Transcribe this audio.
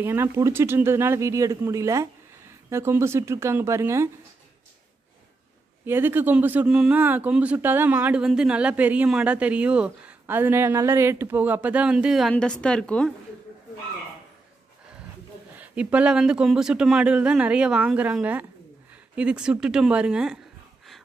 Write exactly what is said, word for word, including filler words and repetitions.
ஏன்னா பிடிச்சிட்டு இருந்ததுனால வீடியோ எடுக்க முடியல. இந்த கொம்பு சுட்டிருக்காங்க பாருங்கள். எதுக்கு கொம்பு சுடணுன்னா, கொம்பு சுட்டாதான் மாடு வந்து நல்லா பெரிய மாடாக தெரியும், அது நல்ல ரேட்டு போகும். அப்போ தான் வந்து அந்தஸ்தாக இருக்கும். இப்போல்லாம் வந்து கொம்பு சுட்ட மாடுகள் தான் நிறைய வாங்குறாங்க. இதுக்கு சுட்டுட்டோம் பாருங்க.